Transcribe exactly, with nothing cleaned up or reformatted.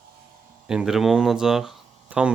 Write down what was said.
Endirim olunacaq. Tam.